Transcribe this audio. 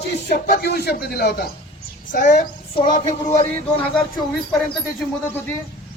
शपथ घेऊन शब्द दिला होता. साहेब, 16 फेब्रुवारी 2024 पर्यंत त्याची मुदत होती.